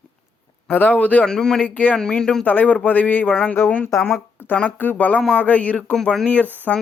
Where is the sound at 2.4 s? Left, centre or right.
Left.